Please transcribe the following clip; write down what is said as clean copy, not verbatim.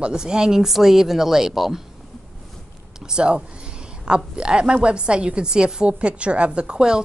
This hanging sleeve and the label. So at my website, you can see a full picture of the quilt.